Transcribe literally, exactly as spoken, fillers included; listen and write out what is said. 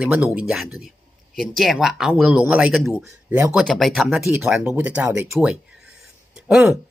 ในมโนวิญญาณตัวนี้ เห็นแจ้งว่าเอาเราหลงอะไรกันอยู่ แล้วก็จะไปทำหน้าที่แทนพระพุทธเจ้าได้ช่วย เออ